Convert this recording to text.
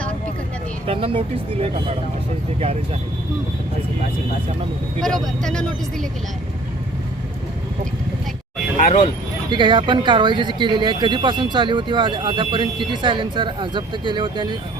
आरोपी करण्यात येईल. त्यांना नोटीस दिली आहे का मॅडम, असे जे गॅरेज आहे त्यांना नोटीस दिली आहे? बरोबर, त्यांना नोटीस दिले गेलं आहे. आरोल. ठीक आहे, आपण कारवाई जी केलेली आहे, कधीपासून चालू होती व आजपर्यंत किती सायलेन्सर जप्त केले होते आणि